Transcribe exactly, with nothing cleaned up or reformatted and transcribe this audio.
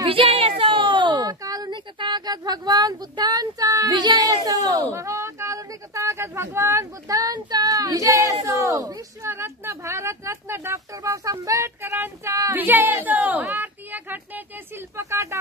विजय असो. महाकारुणिक तथागत भगवान बुद्धांचा विजय असो. महाकारुणिक तथागत भगवान बुद्धांचा विजय असो. विश्वरत्न भारतरत्न डॉक्टर बाबासाहेब आंबेडकरांचा विजय असो. भारतीय घटनेचे शिल्पकार.